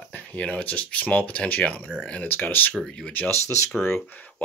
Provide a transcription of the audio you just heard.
You know, it's a small potentiometer and it's got a screw. You adjust the screw.